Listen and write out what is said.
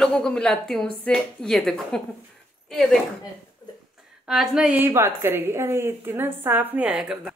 लोगों को मिलाती हूँ उससे। ये देखो, ये देखो, आज ना यही बात करेगी। अरे इतनी ना साफ नहीं आया करता।